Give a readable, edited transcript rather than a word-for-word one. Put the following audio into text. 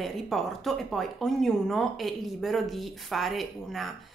Riporto e poi ognuno è libero di fare una